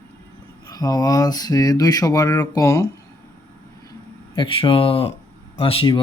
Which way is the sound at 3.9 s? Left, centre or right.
Centre.